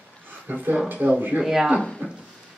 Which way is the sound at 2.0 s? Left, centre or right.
Right.